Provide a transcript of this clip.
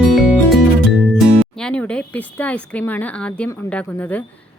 ഞാനിവിടെ പിസ്ത ഐസ്ക്രീമാണ് ആദ്യം ഉണ്ടാക്കുന്നത്.